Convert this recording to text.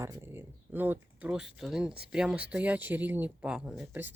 Він. Ну от просто він прямо стоячі рівні пагони.